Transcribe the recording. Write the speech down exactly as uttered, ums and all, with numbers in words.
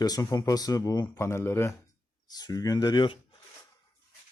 Sirkülasyon pompası bu panellere suyu gönderiyor.